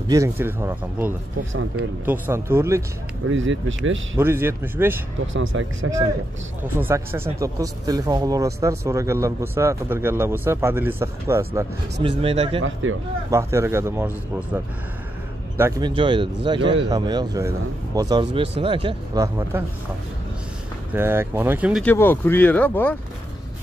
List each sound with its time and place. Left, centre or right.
0.1 s speech: centre
1.5 s speech: right
2.0 s speech: centre
3.3 s speech: right
4.2 s speech: centre
5.2 s speech: right
6.8 s speech: centre
12.0 s speech: right
13.3 s speech: centre
15.9 s speech: right
20.9 s speech: centre
21.8 s speech: centre